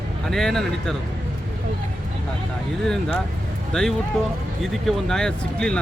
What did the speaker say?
ಅನ್ಯಾಯನ ನಡೀತಾ ಇರೋದು, ಆಯ್ತಾ? ಇದರಿಂದ ದಯವಿಟ್ಟು ಇದಕ್ಕೆ ಒಂದು ನ್ಯಾಯ ಸಿಕ್ಕಲಿಲ್ಲ.